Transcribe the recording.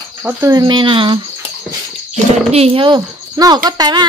Có tôi mẹ nè. Chỉ được đi thôi. Nó có tay mà.